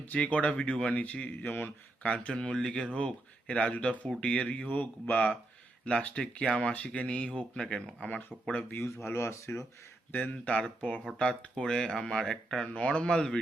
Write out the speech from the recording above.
যে কটা ভিডিও বানিয়েছি, যেমন কাঞ্চন মল্লিকের হোক, রাজুদা ফুটিয়েরই হোক, বা লাস্টে কেয়া মাসিকে নিয়েই হোক না কেন, আমার সব কটা ভিউজ ভালো আসছিলো। দেন তারপর হঠাৎ করে আমার একটা নর্মাল।